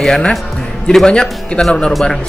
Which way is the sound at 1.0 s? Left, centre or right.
Centre.